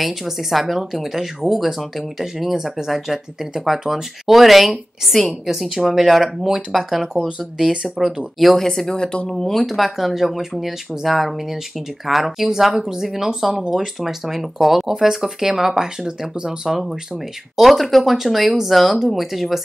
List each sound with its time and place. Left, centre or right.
0.0 s speech: centre
7.2 s speech: centre
8.0 s speech: centre
8.4 s speech: centre
8.9 s speech: left
9.3 s speech: centre